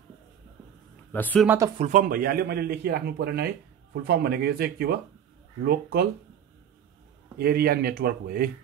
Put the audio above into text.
ल, सुरुमा त फुल फर्म भइहाल्यो, मैले लेखिराख्नु परेन है। फुल फर्म भनेको यो चाहिँ के हो? Local area network हो है।